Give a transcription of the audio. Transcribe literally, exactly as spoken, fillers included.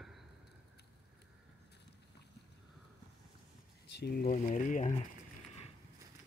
Chingonería.